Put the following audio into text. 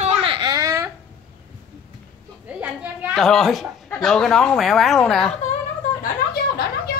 Mẹ. Để dành cho em gái. Trời ơi, vô cái nón của mẹ bán luôn nè. Đợi nón vô, đợi nón vô.